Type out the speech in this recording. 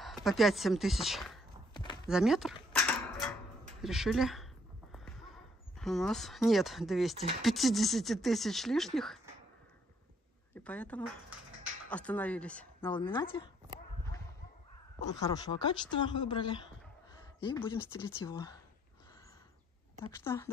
По 5-7 тысяч за метр. Решили, у нас нет 250 тысяч лишних. И поэтому остановились на ламинате. Он хорошего качества выбрали. И будем стелить его. Так что...